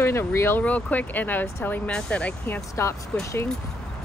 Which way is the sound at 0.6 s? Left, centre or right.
Centre.